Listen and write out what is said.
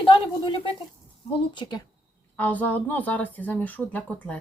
І далі буду ліпити голубчики. А заодно зараз і замішу для котлет.